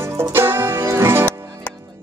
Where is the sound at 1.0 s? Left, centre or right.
Right.